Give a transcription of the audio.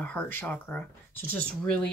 Heart chakra. So just really